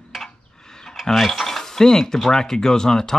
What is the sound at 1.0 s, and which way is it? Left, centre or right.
Mechanisms, centre.